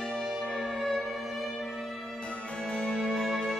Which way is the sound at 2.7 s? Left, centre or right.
Left.